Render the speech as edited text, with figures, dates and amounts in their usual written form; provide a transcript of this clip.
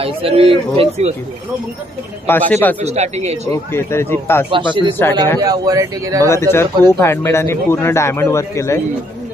हे सर्व फॅन्सी वस्तू आहे. 500 पासून? स्टार्टिंग आहे याची. ओके, तर याची 500 पासून स्टार्टिंग आहे. व्हरायटी. बघा, त्याच्यावर खूप हँडमेड आणि पूर्ण डायमंड वर्क केलंय.